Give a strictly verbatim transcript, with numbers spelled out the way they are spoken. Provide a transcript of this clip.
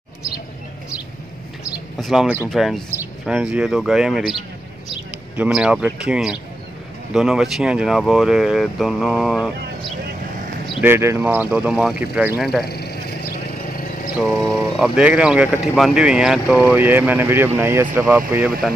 अस्सलाम वालेकुम friends. Friends ये दो गायें मेरी जो मैंने आप रखी हुई हैं, दोनों बच्ची हैं जनाब, और दोनों डेढ़ डेढ़ माह दो दो माह की प्रेग्नेंट है। तो अब देख रहे होंगे इकट्ठी बांधी हुई हैं। तो ये मैंने वीडियो बनाई है सिर्फ आपको ये बताने।